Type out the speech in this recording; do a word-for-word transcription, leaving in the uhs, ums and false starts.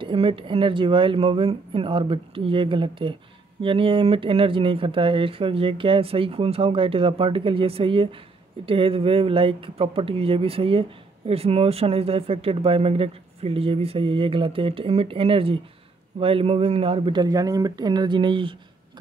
Emit energy while moving in orbit, ये गलत है, यानी ये एमिट एनर्जी नहीं करता है। इसका ये क्या है, सही कौन सा होगा? It is a particle, ये सही है। It has wave like property, ये भी सही है। Its motion is affected by magnetic field, ये भी सही है, ये गलत है। It emit energy while moving in orbital, यानी एमिट एनर्जी नहीं।